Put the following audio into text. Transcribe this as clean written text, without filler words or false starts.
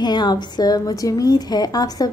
हैं आप सब? मुझे उम्मीद है आप सब।